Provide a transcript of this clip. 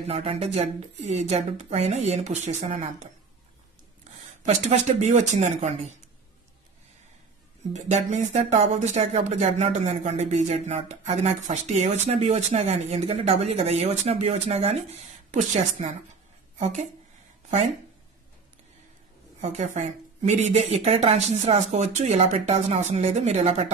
Not అంటే Z పైన ఏని పుష్ చేశానని అర్థం. ఫస్ట్ బి వచ్చింది అనుకోండి, that means the top of the stack అప్పుడు జెడ్ నాట్ ఉంది అనుకోండి, B Z not. అది నాకు ఫస్ట్ ఏ వచ్చినా బి వచ్చినా కానీ, ఎందుకంటే డబ్ల్యూ కదా, ఏ వచ్చినా బి వచ్చినా కానీ పుష్ చేస్తున్నాను. Okay fine, okay fine. మీరు ఇదే ఇక్కడే ట్రాన్సిషన్స్ రాసుకోవచ్చు, ఇలా పెట్టాల్సిన అవసరం లేదు, మీరు ఎలా పెట్టాలి.